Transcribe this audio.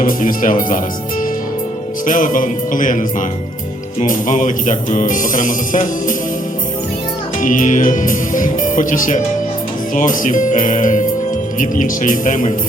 І не стояли б зараз. Стояли б, але коли, я не знаю. Ну, вам велике дякую окремо за це. І хочу ще зовсім від іншої теми.